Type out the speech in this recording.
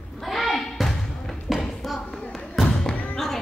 Okay.